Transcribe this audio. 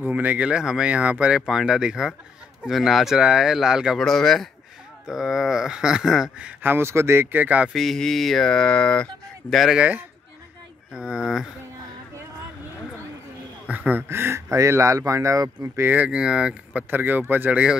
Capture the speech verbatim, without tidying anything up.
घूमने के लिए हमें यहाँ पर एक पांडा दिखा जो नाच रहा है लाल कपड़ों में, तो हम उसको देख के काफ़ी ही डर गए। ये लाल पांडा पेड़ पत्थर के ऊपर चढ़ गए।